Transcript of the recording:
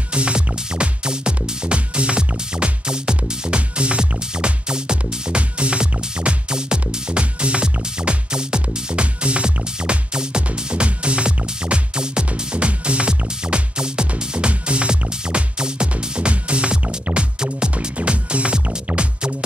(no speech)